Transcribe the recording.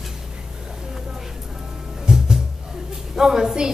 那我们试一。